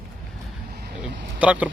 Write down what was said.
Трактор.